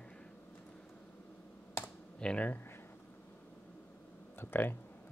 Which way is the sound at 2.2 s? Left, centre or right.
Left.